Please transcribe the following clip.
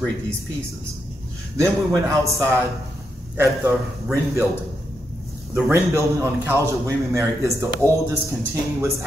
Create these pieces. Then we went outside at the Wren Building. The Wren Building on the College of William & Mary is the oldest continuous